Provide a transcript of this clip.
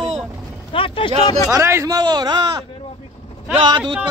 अरे इसमें वो हो रहा। यो हाथ।